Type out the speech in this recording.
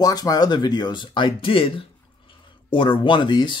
Watch my other videos. I did order one of these.